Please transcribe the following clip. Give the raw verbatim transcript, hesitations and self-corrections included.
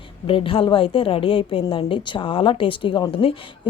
Bread halwa అయితే ready అయిపోయిందండి. చాలా టేస్టీగా ఉంటుంది.